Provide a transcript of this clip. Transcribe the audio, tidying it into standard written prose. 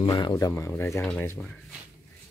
Ma, udah, Ma, udah jangan nangis, Ma.